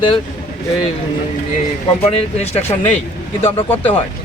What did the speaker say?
এই কোম্পানির ইনস্ট্রাকশন নেই, কিন্তু আমরা করতে হয়।